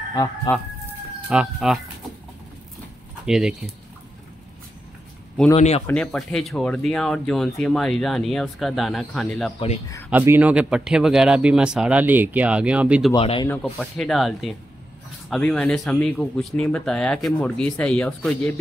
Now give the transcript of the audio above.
आ आ आ आ, ये देखें, उन्होंने अपने पट्ठे छोड़ दिया और जौन सी हमारी रानी है उसका दाना खाने लग पड़े। अभी इन्हों के पट्ठे वगैरह भी मैं सारा लेके आ गया हूँ, अभी दोबारा इन्हों को पट्ठे डालते हैं। अभी मैंने समी को कुछ नहीं बताया कि मुर्गी सही है, उसको ये भी।